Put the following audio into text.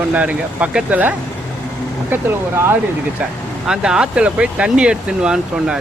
சொன்னாருங்க. பக்கத்தில் ஒரு ஆறு இருக்குது சார். அந்த ஆற்றுல போய் தண்ணி எடுத்துன்னு வான்னு சொன்னார்.